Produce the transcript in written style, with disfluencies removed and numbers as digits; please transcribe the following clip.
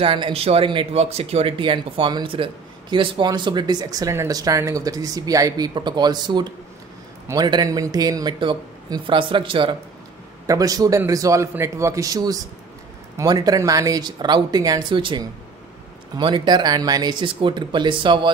And ensuring network security and performance. Key responsibilities: excellent understanding of the TCP/IP protocol suite, monitor and maintain network infrastructure, troubleshoot and resolve network issues, monitor and manage routing and switching, monitor and manage Cisco AAA servers.